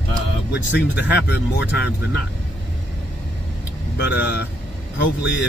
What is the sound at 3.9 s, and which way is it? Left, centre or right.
Speech, left.